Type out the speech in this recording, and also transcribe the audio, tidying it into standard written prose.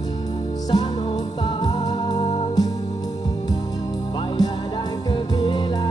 Sanotaan, vai jäädäänkö vielä?